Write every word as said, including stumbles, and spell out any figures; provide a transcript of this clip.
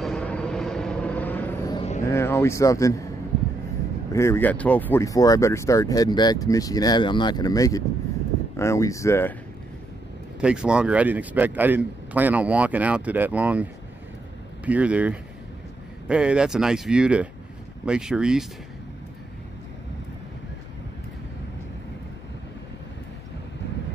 Yeah, always something. But here we got twelve forty-four. I better start heading back to Michigan Avenue. I'm not gonna make it. I always uh, takes longer. I didn't expect, I didn't plan on walking out to that long pier there. Hey, that's a nice view to Lakeshore East.